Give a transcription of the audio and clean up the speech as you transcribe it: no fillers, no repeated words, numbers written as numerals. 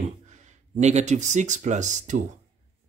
Negative 6 plus 2.